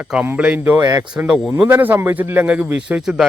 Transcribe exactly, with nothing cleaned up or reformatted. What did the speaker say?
കംപ്ലൈന്റോ ആക്സിഡന്റോ ഒന്നും തന്നെ സംഭവിച്ചിട്ടില്ല. നിങ്ങൾക്ക് വിശ്വസിച്ച്.